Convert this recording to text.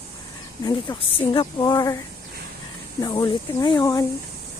Nandito ako sa Singapore. Naulit ngayon.